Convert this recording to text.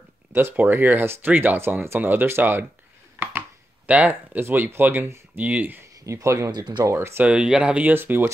This port right here has 3 dots on it. It's on the other side. That is what you plug in. You plug in with your controller. So you got to have a USB, which